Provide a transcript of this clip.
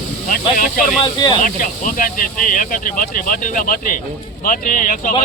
28, 29, 30, 31, 32, 32 રૂપિયા, 32, 32, 100.